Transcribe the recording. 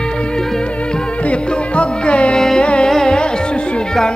Kitu oge susugan.